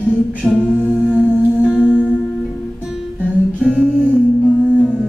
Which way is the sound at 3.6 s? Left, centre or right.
Right.